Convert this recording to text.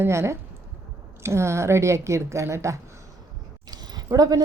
ഞാൻ റെഡിയാക്കി എടുക്കുകയാണ് കേട്ടോ. ഇവിടെ പിന്നെ.